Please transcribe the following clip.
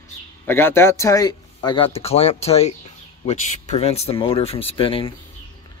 I got that tight. I got the clamp tight, which prevents the motor from spinning.